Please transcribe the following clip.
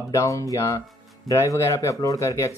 Down या drive वगैरह पे अपलोड करके।